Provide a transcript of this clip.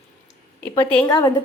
இப்போ தேங்காய் வந்து